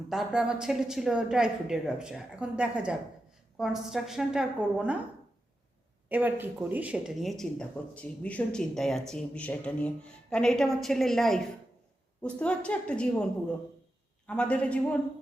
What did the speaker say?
তারপরে আমার ছেলে ছিল ড্রাই ফ্রুটের ব্যবসা। এখন দেখা যাক, কনস্ট্রাকশনটা আর করবো না, এবার কি করি সেটা নিয়ে চিন্তা করছি, ভীষণ চিন্তায় আছি এই বিষয়টা নিয়ে। কারণ এটা আমার ছেলের লাইফ, বুঝতে পারছো, একটা জীবন পুরো, আমাদেরও জীবন।